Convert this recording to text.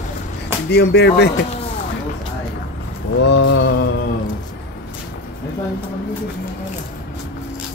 Hindi yung bear, be. Wow. Ay, paano pa kami?